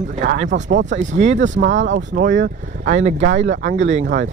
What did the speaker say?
Ja, einfach Sportster ist jedes Mal aufs Neue eine geile Angelegenheit.